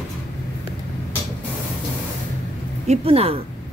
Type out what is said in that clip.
이쁘나?